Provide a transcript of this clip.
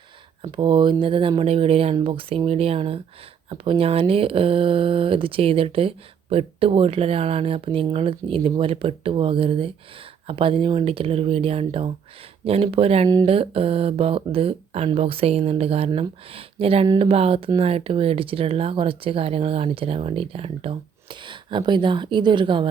അപ്പോൾ ഇന്നത്തെ നമ്മുടെ വീഡിയോ ഒരു അൺബോക്സിങ് വീഡിയോ ആണ്. അപ്പോൾ ഞാൻ ഇത് ചെയ്തിട്ട് പെട്ടുപോയിട്ടുള്ള ഒരാളാണ്. അപ്പോൾ നിങ്ങൾ ഇതുപോലെ പെട്ടു പോകരുത്. അപ്പോൾ അതിന് വേണ്ടിയിട്ടുള്ളൊരു വീഡിയോ ആണ് കേട്ടോ. ഞാനിപ്പോൾ രണ്ട് ഇത് അൺബോക്സ് ചെയ്യുന്നുണ്ട്. കാരണം ഞാൻ രണ്ട് ഭാഗത്തു നിന്നായിട്ട് മേടിച്ചിട്ടുള്ള കുറച്ച് കാര്യങ്ങൾ കാണിച്ചു തരാൻ വേണ്ടിയിട്ടാണ് കേട്ടോ. അപ്പോൾ ഇതൊരു കവർ.